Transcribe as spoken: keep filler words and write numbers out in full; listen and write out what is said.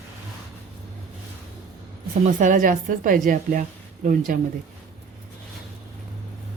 असं मसाला जास्तच पाहिजे आपल्या लोणच्यामध्ये.